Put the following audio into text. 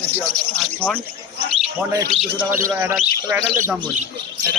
বেশি হবে। আর font? Font আছে 1400 টাকা জোড়া অ্যাডাল্ট, তবে অ্যাডাল্টের দাম বলি। এটা।